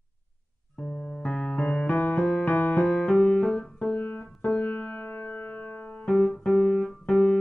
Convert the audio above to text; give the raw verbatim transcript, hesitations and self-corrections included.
(no speech)